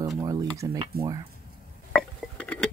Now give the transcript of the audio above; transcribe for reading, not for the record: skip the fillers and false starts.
More leaves and make more.